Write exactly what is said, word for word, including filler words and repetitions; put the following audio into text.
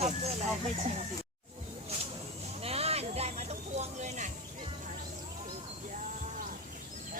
เขาไปชิมสิ นั่นได้มาต้องพวงเลยน่ะ